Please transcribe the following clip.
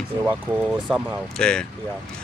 Wako somehow. Yeah.